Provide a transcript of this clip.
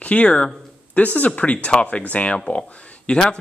Here, this is a pretty tough example. You'd have to